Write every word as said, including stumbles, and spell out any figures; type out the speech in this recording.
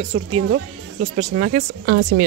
Surtiendo los personajes. Ah, sí, miren.